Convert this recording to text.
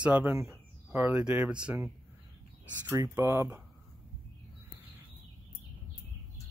7 Harley Davidson Street Bob.